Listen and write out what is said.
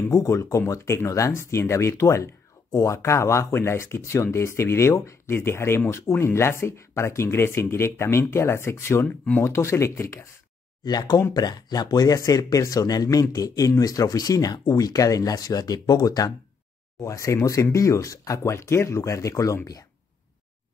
En Google como Tecnodance Tienda Virtual o acá abajo en la descripción de este video les dejaremos un enlace para que ingresen directamente a la sección Motos Eléctricas. La compra la puede hacer personalmente en nuestra oficina ubicada en la ciudad de Bogotá o hacemos envíos a cualquier lugar de Colombia.